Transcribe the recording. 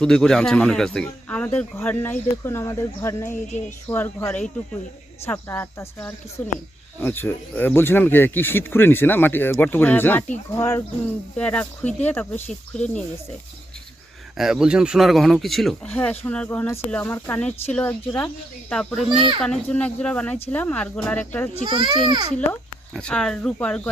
সুদে করে আনছেন মানুষের কাছ থেকে। আমাদের ঘর নাই, দেখুন আমাদের ঘর নাই, এই যে শোয়ার ঘর এইটুকুই ছাপড়া, আর তাছাড়া আর কিছু নেই। আচ্ছা, বলছিলাম কি শীত করে নিছে না মাটি গর্ত করে নিছে না? মাটি ঘর বেড়া খুঁজে তারপরে শীত খুঁড়ে নিয়ে গেছে। বলছিলাম সোনার গহনাও কি ছিল? হ্যাঁ, সোনার গহনা ছিল। আমার কানের ছিল এক জোড়া, তারপরে মেয়ের কানের জন্য এক জোড়া বানাইছিলাম, আর গলার একটা চিকন চেন ছিল, আর রূপার।